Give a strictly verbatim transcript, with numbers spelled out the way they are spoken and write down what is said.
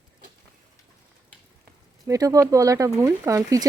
মেঠো পথ বলাটা ভুল, কারণ পিচের।